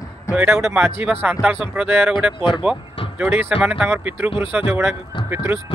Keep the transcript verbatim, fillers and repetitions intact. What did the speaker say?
ତ ଏଇଟା ଗୋଟେ ମାଝୀ ବା ସାନ୍ତାଳ ସମ୍ପ୍ରଦାୟର ଗୋଟେ ପର୍ବ, ଯେଉଁଠିକି ସେମାନେ ତାଙ୍କର ପିତୃପୁରୁଷ ଯେଉଁଗୁଡ଼ାକ ପିତୃ।